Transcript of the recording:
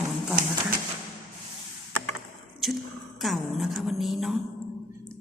ก่อนนะคะ ชุดเก่านะคะวันนี้เนาะ